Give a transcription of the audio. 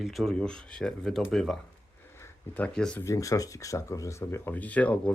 Wilczur już się wydobywa. I tak jest w większości krzaków, że sobie, o widzicie,